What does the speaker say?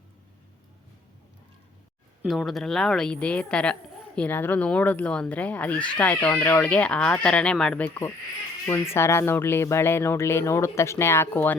ನೋಡಿದ್ರಲ್ಲ, ಅವಳು ಇದೇ ಥರ ಏನಾದರೂ ನೋಡಿದ್ಲು ಅಂದರೆ, ಅದು ಇಷ್ಟ ಆಯಿತು ಅಂದರೆ ಅವಳಿಗೆ ಆ ಥರನೇ ಮಾಡಬೇಕು. ಒಂದು ಸರ ನೋಡಲಿ, ಬಳೆ ನೋಡಲಿ, ನೋಡಿದ ತಕ್ಷಣ ಹಾಕು.